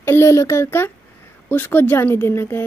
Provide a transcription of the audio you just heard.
Yellow yellow colour का, उसको जाने देना का।